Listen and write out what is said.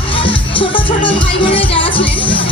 ছোট ছোট ভাই বোনেরা যারা ছিলেন।